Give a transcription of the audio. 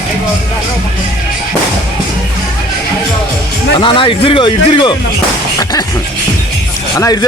అన్నా, అన్నా, ఇటు తిరుగు, ఇటు తిరుగు అన్నా, ఇటు.